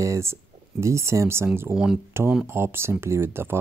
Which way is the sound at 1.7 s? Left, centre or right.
Centre.